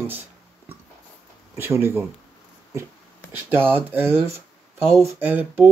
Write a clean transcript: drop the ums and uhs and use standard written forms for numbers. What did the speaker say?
Entschuldigung. Startelf VfL.